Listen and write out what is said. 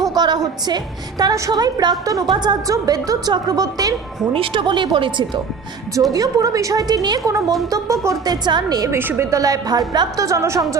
করা হচ্ছে। তারা সবাই প্রাক্তন উপাচার্য বিদ্যুৎ চক্রবর্তীর ঘনিষ্ঠ বলেই পরিচিত। যদিও পুরো বিষয়টি নিয়ে কোনো মন্তব্য করতে চাননি বিশ্ববিদ্যালয়ের ভারপ্রাপ্ত জনসংযোগ।